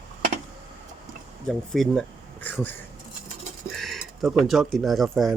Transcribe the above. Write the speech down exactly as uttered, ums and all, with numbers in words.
อย่างฟินอะ ถ้าคนชอบกินอายกาแฟ